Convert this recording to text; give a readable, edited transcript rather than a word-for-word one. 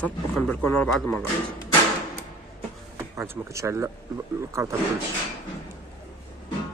وكنبركو هنا 4 المرات. هانتوما كتشعل الكارطه كلشي.